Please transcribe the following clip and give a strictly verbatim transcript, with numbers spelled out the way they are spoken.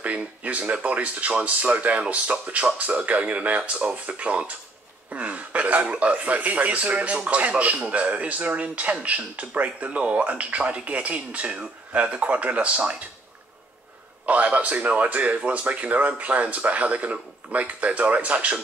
Been using their bodies to try and slow down or stop the trucks that are going in and out of the plant. Mm. But, uh, all, uh, is there an intention, though? Is there an intention to break the law and to try to get into uh, the Cuadrilla site? I have absolutely no idea. Everyone's making their own plans about how they're going to make their direct action.